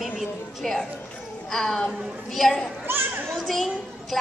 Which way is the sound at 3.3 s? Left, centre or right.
Centre.